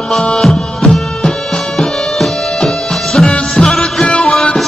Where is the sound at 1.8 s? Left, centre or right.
Centre.